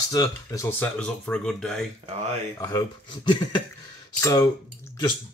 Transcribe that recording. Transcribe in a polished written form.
This will set us up for a good day. Aye. I hope. So, just